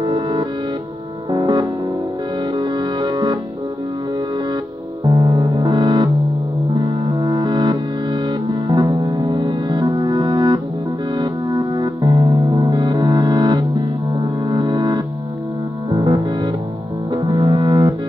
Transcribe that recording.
(no speech)